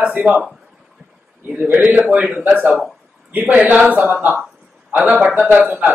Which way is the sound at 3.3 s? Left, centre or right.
Right.